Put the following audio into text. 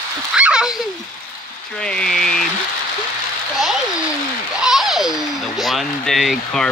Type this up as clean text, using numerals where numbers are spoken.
Train. Train. The one day car.